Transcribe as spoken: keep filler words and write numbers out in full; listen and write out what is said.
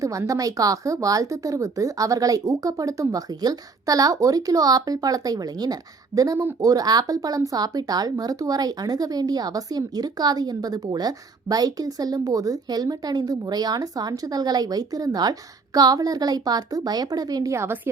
வந்தமைக்காக வாழ்த்து தெரிவித்து அவர்களை ஊக்கப்படுத்தும் வகையில் தலா ஒரு கிலோ ஆப்பிள் பழத்தை வழங்கினர். தினமும் ஒரு ஆப்பிள் பழம் சாப்பிட்டால் மருத்துவரை அணுக வேண்டிய அவசியம் இருக்காது என்பது போல, பைக்கில் செல்லும் போது ஹெல்மெட் அணிந்து முறையான சான்றிதழ்களை வைத்திருந்தால் காவலர்களை பார்த்து பயப்பட வேண்டிய அவசியம்.